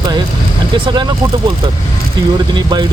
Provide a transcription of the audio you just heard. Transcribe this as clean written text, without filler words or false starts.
आहेत आणि ते सगळ्यांना खोटं बोलतात. टीव्हीवर त्यांनी बाईट.